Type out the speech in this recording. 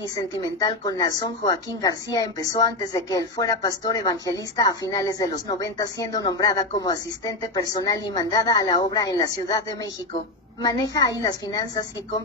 Y sentimental con Naasón Joaquín García empezó antes de que él fuera pastor evangelista a finales de los 90, siendo nombrada como asistente personal y mandada a la obra en la Ciudad de México. Maneja ahí las finanzas y